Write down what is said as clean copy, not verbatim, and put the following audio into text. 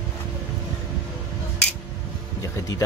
Viajetita.